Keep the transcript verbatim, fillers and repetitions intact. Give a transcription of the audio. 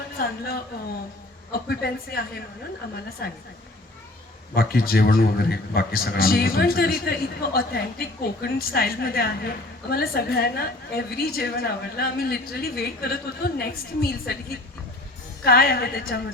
चांगलं ऑक्युपन्सी आहे म्हणून आम्हाला सांगितलं. बाकी जेवण वगैरे, बाकी सगळं अनुभव तुमचा? जेवण तरी तर इतकं ऑथेंटिक कोकण स्टाईलमध्ये आहे. आम्हाला सगळ्यांना एव्हरी जेवण आवडलं. आम्ही लिटरली वेट करत होतो नेक्स्ट मीलसाठी की काय आहे त्याच्यामध्ये.